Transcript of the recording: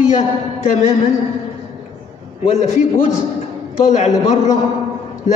تماما ولا في جزء طالع لبره؟